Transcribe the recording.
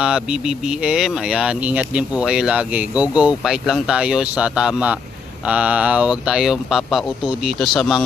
BBBM, ayan, ingat din po kayo lagi. Go go, fight lang tayo sa tama. Huwag tayong papauto dito sa mga